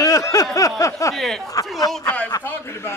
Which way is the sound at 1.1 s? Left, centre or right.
Centre.